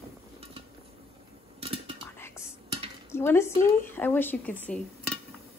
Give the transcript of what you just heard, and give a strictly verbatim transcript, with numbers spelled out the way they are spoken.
Onyx. You wanna see? I wish you could see.